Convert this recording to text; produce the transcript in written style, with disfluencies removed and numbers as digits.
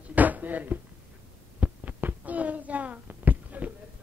She got daddy.